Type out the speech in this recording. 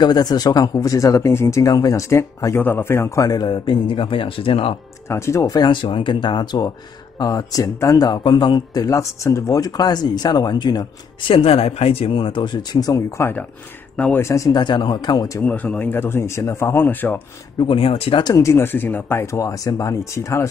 各位再次收看胡服介绍的变形金刚分享时间啊，又到了非常快乐的变形金刚分享时间了啊！其实我非常喜欢跟大家做简单的官方 Deluxe 甚至 Voyager Class 以下的玩具呢，现在来拍节目呢都是轻松愉快的。那我也相信大家呢，看我节目的时候呢，应该都是你闲得发慌的时候。如果你还有其他正经的事情呢，拜托啊，先把你其他的。